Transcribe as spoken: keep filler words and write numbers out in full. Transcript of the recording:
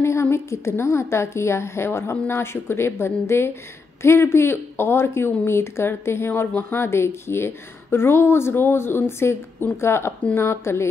ने हमें कितना अता किया है और हम नाशुक्रे बंदे फिर भी और की उम्मीद करते हैं। और वहाँ देखिए रोज़ रोज़ उनसे उनका अपना कलेश।